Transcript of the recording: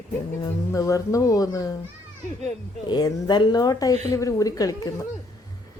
നിവർന്നു പോകുന്നു. എന്തെല്ലോ ടൈപ്പിൽ ഇവർ ഊരി കളിക്കുന്നു.